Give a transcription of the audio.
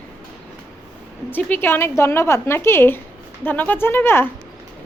জিপিকে অনেক ধন্যবাদ নাকি? ধন্যবাদ জানাবা?